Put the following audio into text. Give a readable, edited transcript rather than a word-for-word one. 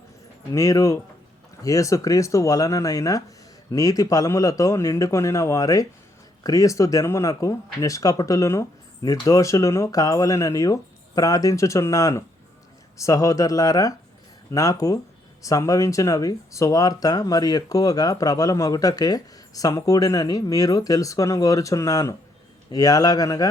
మీరు యేసుక్రీస్తు వలననైన నీతి ఫలములతో నిండుకొనిన వారై క్రీస్తు దినమునకు నిష్కపటులను నిర్దోషులను కావలెననియు ప్రార్థించుచున్నాను. సహోదరులారా, నాకు సంభవించినవి సువార్త మరి ఎక్కువగా ప్రబలమగుటకే సమకూడినని మీరు తెలుసుకొనగోరుచున్నాను. ఎలాగనగా.